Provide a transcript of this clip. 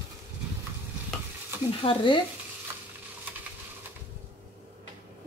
بنحرك.